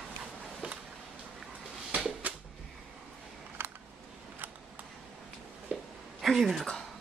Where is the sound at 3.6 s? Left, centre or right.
Right.